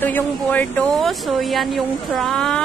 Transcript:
Ito yung Bordeaux. So, yan yung tram.